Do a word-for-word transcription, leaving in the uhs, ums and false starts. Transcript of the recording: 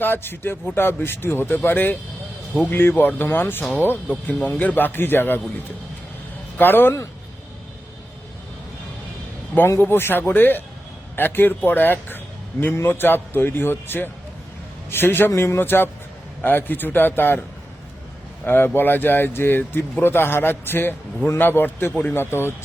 ছিটে ফোটা বৃষ্টি হতে পারে হুগলি, বর্ধমান সহ দক্ষিণবঙ্গের বাকি জায়গাগুলিতে। কারণ বঙ্গোপসাগরে একের পর এক নিম্নচাপ তৈরি হচ্ছে। সেই সব নিম্নচাপ কিছুটা তার বলা যায় যে তীব্রতা হারাচ্ছে, ঘূর্ণাবর্তে পরিণত হচ্ছে।